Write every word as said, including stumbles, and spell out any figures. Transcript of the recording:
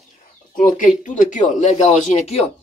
Coloquei tudo aqui, ó, legalzinho aqui, ó.